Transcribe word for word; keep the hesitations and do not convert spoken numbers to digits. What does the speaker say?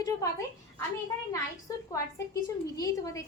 পাবে। আমি এখানে নাইট স্যুট, কোয়ার্ড সেট কিছু মিলিয়েই তোমাদের।